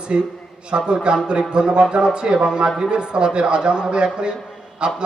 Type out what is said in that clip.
সকলকে আন্তরিক ধন্যবাদ জানাচ্ছি এবং মাগরিবের সালাতের আজান হবে এখনই। আপনার।